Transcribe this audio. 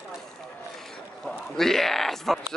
Yes!